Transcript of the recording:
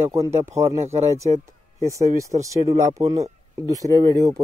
कोणत्या फवारण्या करायच्या आहेत हे सविस्तर शेड्यूल आपण दुसऱ्या व्हिडिओ.